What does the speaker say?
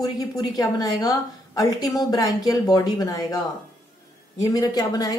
पूरी की पूरी क्या बनाएगा, अल्टीमोब्रैंकियल बॉडी बनाएगा। ये मेरा क्या बनाएगा?